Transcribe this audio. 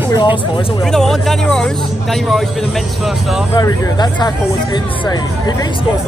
We asked for. It's all we You know what, Danny Rose been immense first half. Very good. That tackle was insane. If he scores